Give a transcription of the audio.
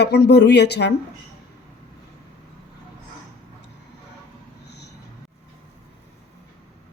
आपण भरूया छान.